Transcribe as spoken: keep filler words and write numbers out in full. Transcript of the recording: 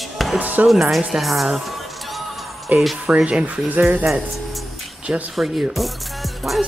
It's so nice to have a fridge and freezer that's just for you. Oh, why is